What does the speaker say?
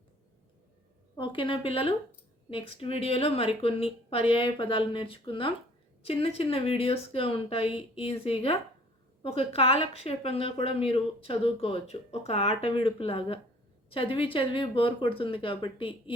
ఓకేనా పిల్లలు? నెక్స్ట్ వీడియోలో మరికొన్ని పర్యాయ పదాలు నేర్చుకుందాం. చిన్న చిన్న వీడియోస్గా ఉంటాయి, ఈజీగా ఒక కాలక్షేపంగా కూడా మీరు చదువుకోవచ్చు. ఒక ఆట విడుపులాగా చదివి చదివి బోర్ కొడుతుంది కాబట్టి.